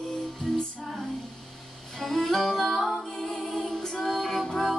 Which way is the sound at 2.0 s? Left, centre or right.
Centre.